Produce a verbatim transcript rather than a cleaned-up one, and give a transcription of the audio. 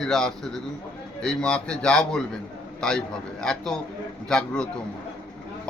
এরা আসছে দেখুন, এই মাকে যা বলবেন তাই হবে, এত জাগ্রত মা।